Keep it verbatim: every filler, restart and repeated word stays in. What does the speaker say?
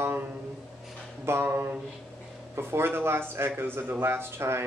Bong, bong. Before the last echoes of the last chime.